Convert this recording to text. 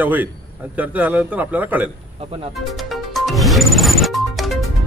होईल आणि चर्चा झाल्यानंतर आपल्याला कळेल. आपण.